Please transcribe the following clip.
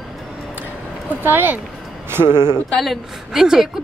Cu talent. Cu talent. De ce? Cu